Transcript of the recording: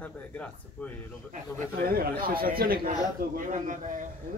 Beh, grazie, poi lo vedremo. La sensazione che ho dato guardando.